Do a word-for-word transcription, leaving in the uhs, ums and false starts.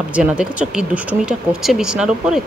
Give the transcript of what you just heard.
ভাবছে না, দেখেছো কি দুষ্টুমিটা করছে বিছানার ওপরে।